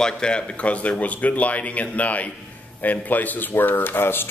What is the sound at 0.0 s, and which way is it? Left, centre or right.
Speech, centre.